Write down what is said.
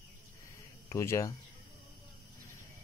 2 जा।